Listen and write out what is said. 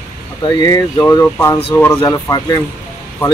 आतां हे जवळ जवळ 5-6 वर्सां जाले फाटल्यान.